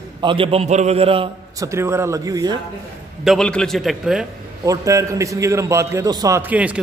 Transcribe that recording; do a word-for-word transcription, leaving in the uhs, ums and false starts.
आगे बम्पर वगैरह छतरी वगैरह लगी हुई है, double clutch tractor है। और टायर कंडीशन की अगर हम बात करें तो सात के हैं इसके।